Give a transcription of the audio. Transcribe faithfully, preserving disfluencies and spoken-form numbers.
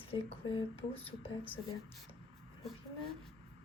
Zwykły półsłupek sobie robimy.